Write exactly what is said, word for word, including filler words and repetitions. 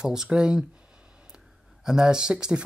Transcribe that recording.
Full screen. And there's sixty-four.